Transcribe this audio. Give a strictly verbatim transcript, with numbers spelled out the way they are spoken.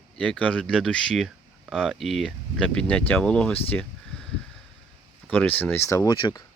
Як кажуть, для душі, а і для підняття вологості. Корисний ставочок.